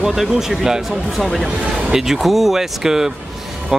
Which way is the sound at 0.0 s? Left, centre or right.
Centre.